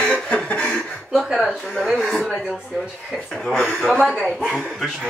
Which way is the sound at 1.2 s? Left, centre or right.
Centre.